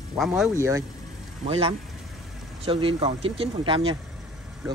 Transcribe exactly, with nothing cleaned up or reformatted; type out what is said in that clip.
Quá mới quý vị ơi, mới lắm. Sơn zin còn chín mươi chín phần trăm nha. Được.